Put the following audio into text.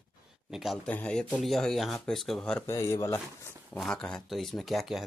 निकालते हैं। ये तो लिया है यहाँ पे इसके घर पे, ये वाला वहाँ का है। तो इसमें क्या क्या है।